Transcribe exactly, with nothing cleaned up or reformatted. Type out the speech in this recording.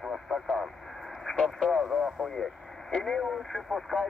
Стакан, чтоб сразу охуеть. Или лучше пускай.